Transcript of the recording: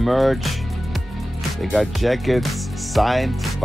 Merch. They got jackets signed.